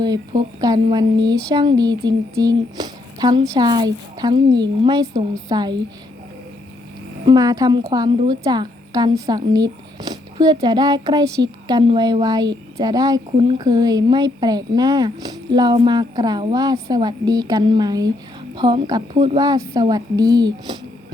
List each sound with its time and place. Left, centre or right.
0.6 s a woman's voice: centre
7.3 s a woman's voice: centre